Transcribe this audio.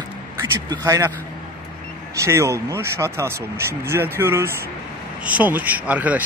Küçük bir kaynak şey olmuş, hatası olmuş. Şimdi düzeltiyoruz. Sonuç arkadaşlar.